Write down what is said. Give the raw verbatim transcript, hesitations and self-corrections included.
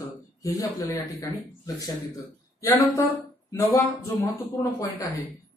हेही आपल्याला या ठिकाणी लक्षात येतं. यानंतर नवा जो महत्वपूर्ण पॉइंट आहे.